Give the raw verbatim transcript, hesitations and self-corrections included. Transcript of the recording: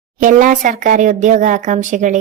ಎಲ್ಲಾ ಸರ್ಕಾರಿ ಉದ್ಯೋಗ ಆಕಾಂಕ್ಷಿಗಳಿಗೆ.